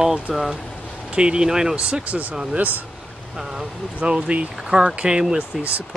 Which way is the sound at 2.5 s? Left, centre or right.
Right.